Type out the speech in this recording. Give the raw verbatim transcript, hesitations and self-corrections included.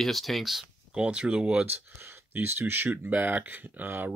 His tanks going through the woods. These two shooting back. Uh,